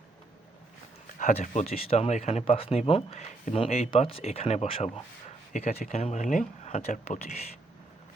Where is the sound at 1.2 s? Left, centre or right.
Left.